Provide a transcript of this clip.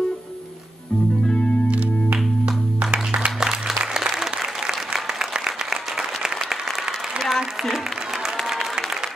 Grazie.